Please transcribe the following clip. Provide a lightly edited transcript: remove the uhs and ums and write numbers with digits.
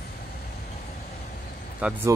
Tá.